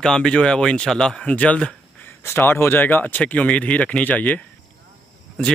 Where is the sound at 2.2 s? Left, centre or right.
Left.